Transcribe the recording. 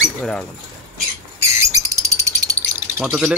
ഒരാളുണ്ട്. മൊത്തത്തിൽ.